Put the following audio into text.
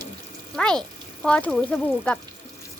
ไม่ พอถูสบู่กับ